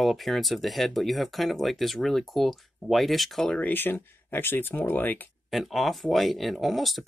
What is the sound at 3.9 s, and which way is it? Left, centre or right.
Speech, left.